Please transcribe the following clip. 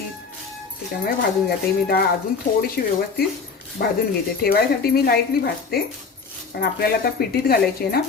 त्याच्यामुळे भाजून घ्या. मी डाळ अजून थोडीशी व्यवस्थित भाजून घेते. ठेवायसाठी मी लाईटली भाजते, पण आपल्याला आता पिठीत घालायची आहे ना.